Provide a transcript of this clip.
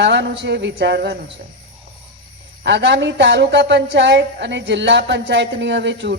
બનાવવાનું છે, વિચારવાનું છે. આગામી તાલુકા પંચાયત અને જિલ્લા પંચાયતની હવે ચૂંટણી.